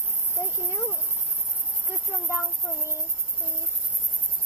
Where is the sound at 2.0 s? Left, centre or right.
Left.